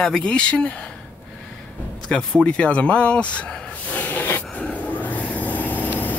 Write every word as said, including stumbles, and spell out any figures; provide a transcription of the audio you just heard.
Navigation. It's got forty thousand miles.